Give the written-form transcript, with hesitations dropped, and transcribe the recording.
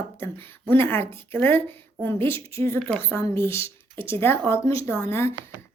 Topdim. Buni artikli 15395. Ichida 60 dona.